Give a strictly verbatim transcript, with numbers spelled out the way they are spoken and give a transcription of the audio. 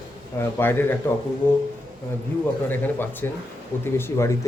বাইরের একটা অপূর্ব ভিউ আপনারা এখানে পাচ্ছেন প্রতিবেশী বাড়িতে।